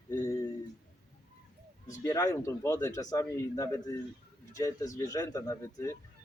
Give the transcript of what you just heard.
Zbierają tą wodę, czasami nawet gdzie te zwierzęta nawet.